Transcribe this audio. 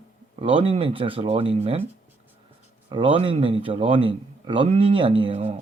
러닝맨 있잖아요. 러닝맨. 러닝맨이죠. 러닝. 런닝이 아니에요.